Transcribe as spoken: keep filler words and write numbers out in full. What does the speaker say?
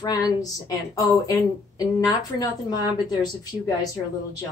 Friends, and oh, and, and not for nothing, Mom, but there's a few guys who are a little jealous.